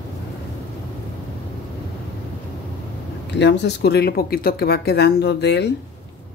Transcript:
Aquí le vamos a escurrir lo poquito que va quedando del.